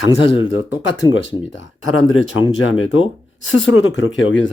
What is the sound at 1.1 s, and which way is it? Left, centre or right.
Speech, left.